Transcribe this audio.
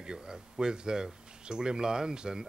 With Sir William Lyons and